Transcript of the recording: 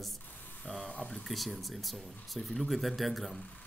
applications and so on. So if you look at that diagram,